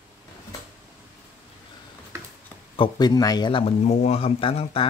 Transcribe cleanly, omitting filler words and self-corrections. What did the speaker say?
Cục pin này là mình mua hôm 8 tháng 8.